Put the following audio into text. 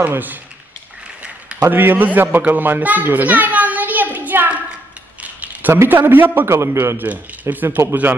Varmış. Hadi bir yıldız yap bakalım annesi, görelim. Ben bütün hayvanları yapacağım. Sen bir tane bir yap bakalım bir önce. Hepsini toplayacaksın.